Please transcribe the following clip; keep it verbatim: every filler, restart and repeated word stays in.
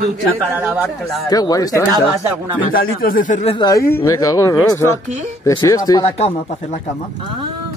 Ducha para lavar, claro. Qué guay está eso. Te lavas de alguna manera. treinta litros de cerveza ahí. Me cago en ¿Y esto rosa. aquí? De fiesta. Para la cama, para hacer la cama. Ah.